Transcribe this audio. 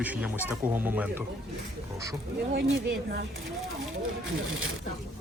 Ось такого моменту. Прошу. Его не видно.